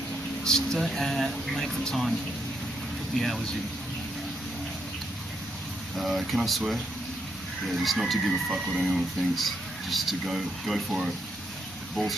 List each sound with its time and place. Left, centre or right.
0.4 s speech: centre
3.2 s speech: centre
5.9 s speech: centre
7.6 s speech: centre